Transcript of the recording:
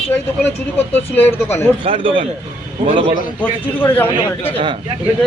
এই দোকানে চুরি করতে হচ্ছিল, এর দোকানে। কার দোকান? বলো বলো। চুরি করে যাবো, ঠিক আছে? হ্যাঁ।